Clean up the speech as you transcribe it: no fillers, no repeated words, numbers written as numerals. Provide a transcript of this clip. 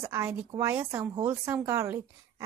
I require some wholesome garlic.